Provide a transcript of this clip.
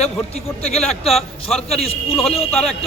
ভর্তি করতে গেলে একটা সরকারি স্কুল হলেও তার একটা।